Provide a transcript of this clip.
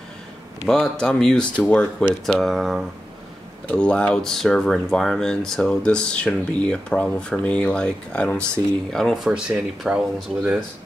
But I'm used to work with a loud server environment, so this shouldn't be a problem for me. Like, I don't foresee any problems with this.